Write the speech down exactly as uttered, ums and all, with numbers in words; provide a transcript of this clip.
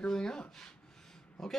Everything out. Okay.